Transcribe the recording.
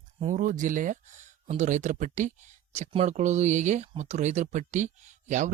ಮೂರು ಜಿಲ್ಲೆಯ ಒಂದು ರೈತರ ಪಟ್ಟಿ ಚೆಕ್ ಮಾಡ್ಕೊಳ್ಳೋದು ಹೇಗೆ ಮತ್ತು ರೈತರ ಪಟ್ಟಿ ಯಾವ.